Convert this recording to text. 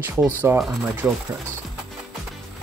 Hole saw on my drill press.